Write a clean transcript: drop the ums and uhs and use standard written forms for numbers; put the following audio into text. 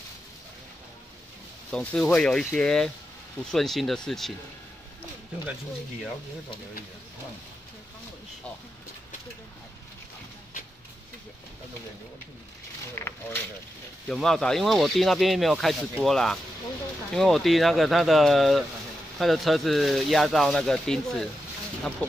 总是会有一些不顺心的事情。哦。有没有找？因为我弟那边没有开直播啦，因为我弟那个他的车子压到那个钉子，他破。